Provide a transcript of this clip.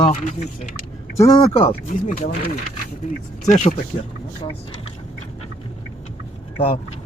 Візьміть це. Це не наказ. Візьміть, я вам даю. Подивіться. Це що таке? Наказ. Так.